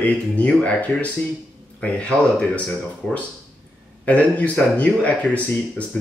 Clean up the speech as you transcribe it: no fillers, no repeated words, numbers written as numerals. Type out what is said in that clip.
Create new accuracy on a HELA dataset, of course, and then use that new accuracy as the